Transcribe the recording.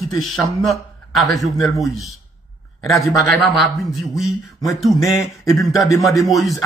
Kite chanm nan avè Jovenel Moïse. Sètadi bagay manman ap vin di wi, mwen tounen, epi m tande mande Moïse.